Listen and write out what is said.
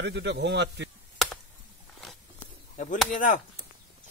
দুটো ঘুমাচ্ছি। বুড়ি নিয়ে যাও।